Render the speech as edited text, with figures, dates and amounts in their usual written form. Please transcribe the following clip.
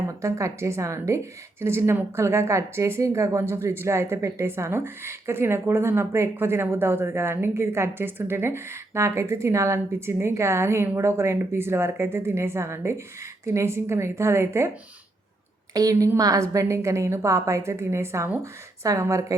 మొత్తం కట్ చేశానండి. చిన్న చిన్న ముక్కలుగా కట్ చేసి ఇంకా కొంచెం ఫ్రిడ్జ్లో అయితే పెట్టేశాను. ఇంకా తినకూడదు అన్నప్పుడు ఎక్కువ తినబుద్ధి అవుతుంది కదండి. ఇంక ఇది కట్ చేస్తుంటేనే నాకైతే తినాలనిపించింది. ఇంకా నేను కూడా ఒక 2 పీసుల వరకు అయితే తినేసానండి. తినేసి ఇంకా మిగతాదైతే ఈవినింగ్ మా హస్బెండ్ ఇంకా నేను పాప అయితే తినేసాము సగం వరకు.